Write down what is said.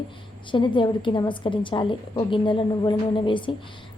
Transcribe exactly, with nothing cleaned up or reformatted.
శనిదేవుడికి నమస్కరించాలి. ఓ గిన్నెలో నువ్వుల నూనె వేసి.